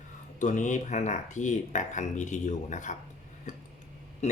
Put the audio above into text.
ตัวนี้ขนาดที่ 8,000 BTU นะครับ